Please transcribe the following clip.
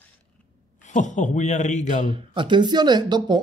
Oh, William Regal. Attenzione, dopo.